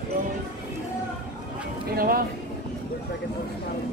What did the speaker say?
Venga, va.